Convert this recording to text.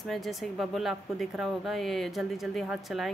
इसमें जैसे कि बबल आपको दिख रहा होगा, ये जल्दी जल्दी हाथ चलाएंगे।